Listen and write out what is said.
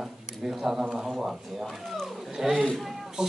이벤트 하나만 하고 갈게요. 저희.